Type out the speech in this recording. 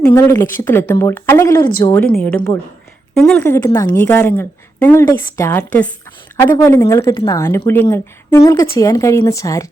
നിങ്ങളുടെ ലക്ഷ്യത്തിലെത്തുമ്പോൾ അല്ലെങ്കിൽ ഒരു ജോലി നേടുമ്പോൾ നിങ്ങൾക്ക് കിട്ടുന്ന അംഗീകാരങ്ങൾ, നിങ്ങളുടെ സ്റ്റാറ്റസ്, അതുപോലെ നിങ്ങൾക്ക് കിട്ടുന്ന ആനുകൂല്യങ്ങൾ, നിങ്ങൾക്ക് ചെയ്യാൻ കഴിയുന്ന ചാരിറ്റി.